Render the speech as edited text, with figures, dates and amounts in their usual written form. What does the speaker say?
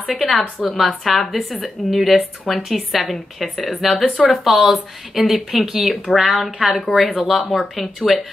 Second absolute must-have, this is Nudist 27 Kisses. Now this sort of falls in the pinky brown category, has a lot more pink to it.